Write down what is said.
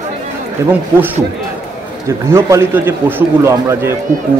এবং পশু, যে গৃহপালিত যে পশুগুলো আমরা যে কুকুর।